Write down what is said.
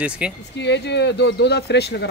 इसकी? इसकी एज दो दांत फ्रेश लग रहा।